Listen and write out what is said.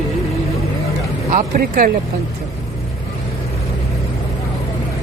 아프리카 elephant.